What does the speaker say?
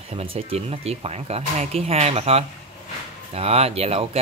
Thì mình sẽ chỉnh nó chỉ khoảng cỡ 2,2 kg mà thôi. Đó, vậy là ok.